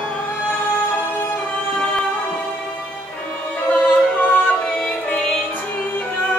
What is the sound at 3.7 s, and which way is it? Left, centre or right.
Music, left.